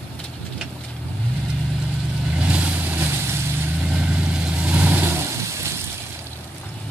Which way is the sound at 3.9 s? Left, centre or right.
Right.